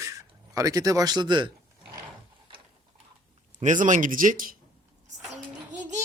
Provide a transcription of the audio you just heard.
Harekete başladı. Ne zaman gidecek? Şimdi gidiyor.